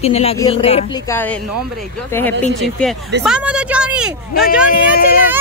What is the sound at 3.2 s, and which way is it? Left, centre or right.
Speech, centre.